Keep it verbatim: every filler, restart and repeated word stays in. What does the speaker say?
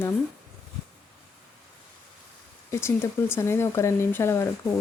ఈ చింతపులుసు అనేది ఒక రెండు నిమిషాల వరకు.